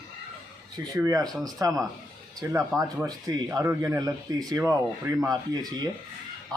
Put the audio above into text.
શિશુવિહાર સંસ્થામાં છેલ્લા 5 વર્ષથી આરોગ્યને લગતી સેવાઓ ફ્રીમાં આપીએ છીએ.